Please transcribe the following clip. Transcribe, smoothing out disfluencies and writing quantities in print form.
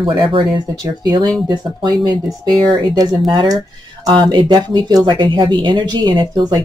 Whatever it is that you're feeling, disappointment, despair, it doesn't matter. It definitely feels like a heavy energy, and it feels like